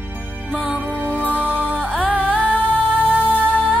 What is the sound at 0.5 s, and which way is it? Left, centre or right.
Music, right.